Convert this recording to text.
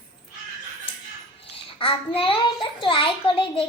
আপনারা এটা ট্রাই করে।